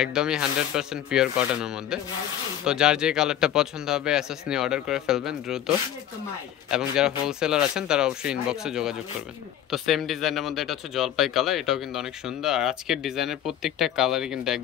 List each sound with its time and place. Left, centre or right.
0.0 s speech: centre
6.7 s speech: centre